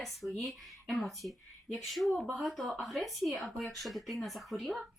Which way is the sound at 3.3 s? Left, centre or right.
Centre.